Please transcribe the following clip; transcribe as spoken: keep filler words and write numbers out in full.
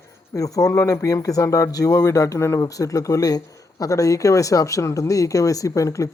మీరు ఫోన్లోనే PM Kisan dot gov dot in అనే వెబ్సైట్లోకి వెళ్ళి అక్కడ ఈకేవైసీ ఆప్షన్ ఉంటుంది. ఈకేవైసీ పైన క్లిక్.